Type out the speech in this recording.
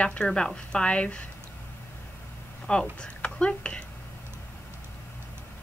After about 5 alt click.